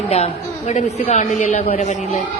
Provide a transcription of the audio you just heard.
ഉണ്ടാ? ഇവിടെ മിസ് കാണില്ലല്ലോ കോര പനിയില്.